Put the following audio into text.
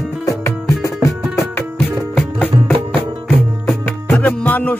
আরে মানুষ।